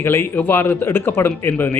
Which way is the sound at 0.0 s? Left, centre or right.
Left.